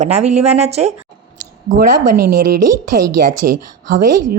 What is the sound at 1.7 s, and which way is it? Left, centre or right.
Speech, right.